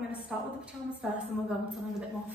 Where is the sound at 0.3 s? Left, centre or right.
Centre.